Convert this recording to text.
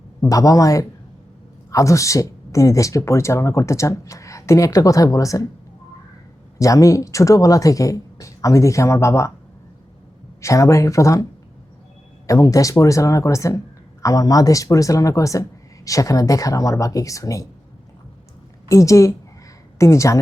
বাবা মায়ের আদর্শে তিনি দেশকে পরিচালনা করতে চান। তিনি একটা কথাই বলেছেন যে আমি ছোটোবেলা থেকে আমি দেখি আমার বাবা সেনাবাহিনীর প্রধান এবং দেশ পরিচালনা করেছেন, আমার মা দেশ পরিচালনা করেছেন, সেখানে দেখার আমার বাকি কিছু নেই। এই যে তিনি জানেন।